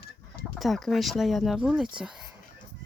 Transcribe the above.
Так, вийшла я на вулицю.